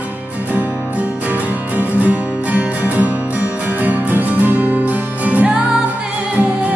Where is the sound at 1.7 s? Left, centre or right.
Right.